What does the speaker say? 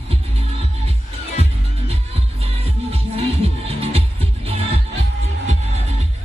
Si cantik.